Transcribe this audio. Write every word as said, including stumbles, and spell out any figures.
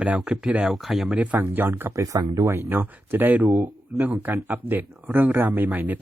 ไปแล้วคลิปที่แล้วใครยังไม่ได้ฟังย้อนกลับไปฟังด้วยเนาะจะได้รู้เรื่องของการอัปเดตเรื่องราวใหม่ๆใน